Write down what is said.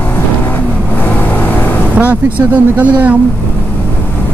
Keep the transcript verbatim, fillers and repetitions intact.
Traffic से तो निकल गए हम।